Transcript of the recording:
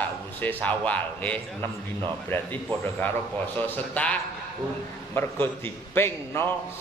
Sakwise Sawal nggih 6 dina, berarti padha karo poso setahun mergo dipingno.